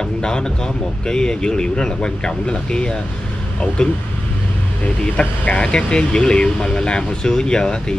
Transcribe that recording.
Trong đó nó có một cái dữ liệu rất là quan trọng, đó là cái ổ cứng. Thì tất cả các cái dữ liệu mà mình làm hồi xưa đến giờ thì.